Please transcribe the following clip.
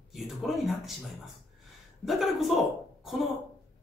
いうところになってしまいます。だからこそ、この